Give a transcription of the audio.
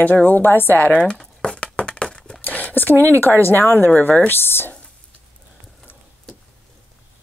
Are ruled by Saturn. This community card is now in the reverse.